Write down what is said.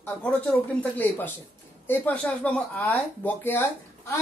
আর খরচের অগ্রিম থাকলে এই পাশে, এই পাশে আসবে আমার আয়, বকেয়া আয়।